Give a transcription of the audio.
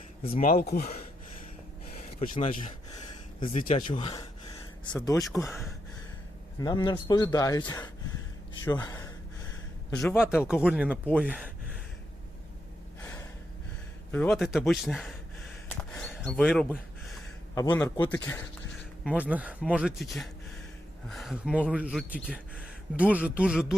Змалку, починаючи з дитячого садочку, нам не розповідають, що вживати алкогольні напої, вживати табачні вироби або наркотики можуть тільки дуже-дуже.